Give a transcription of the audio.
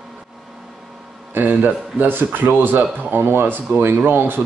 And that's a close-up on what's going wrong. So